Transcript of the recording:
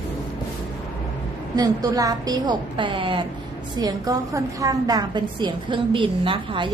1 ตุลาปี 68 เสียงก็ค่อนข้างดังเป็นเสียงเครื่องบินนะคะ